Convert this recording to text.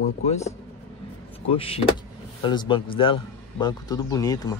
Uma coisa. Ficou chique. Olha os bancos dela. Banco tudo bonito, mano.